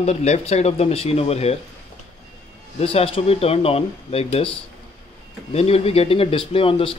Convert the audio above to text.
On the left side of the machine over here, this has to be turned on like this. Then you will be getting a display on the